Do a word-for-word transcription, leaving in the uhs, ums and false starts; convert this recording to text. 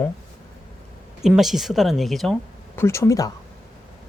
입맛이 쓰다는 얘기죠. 불초입니다.